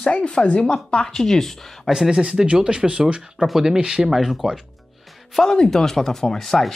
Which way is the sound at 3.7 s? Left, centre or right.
Right.